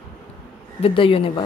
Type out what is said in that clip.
with the universe.